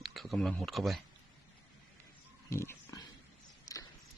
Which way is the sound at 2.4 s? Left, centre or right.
Centre.